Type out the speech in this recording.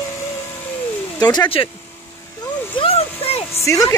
Don't touch it. Don't touch it. See, look.